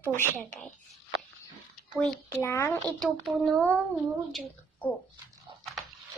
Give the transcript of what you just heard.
Po siya, guys. Wait lang. Ito po no module ko.